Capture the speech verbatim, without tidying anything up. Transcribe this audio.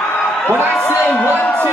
When I say one, two,